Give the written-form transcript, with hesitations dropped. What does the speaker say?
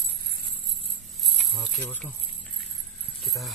Oke bosku, kita